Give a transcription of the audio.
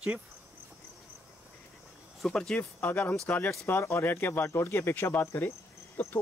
Super chief अगर हम Scarlett spur और रेड कैप वाटोड की अपेक्षा बात करें तो।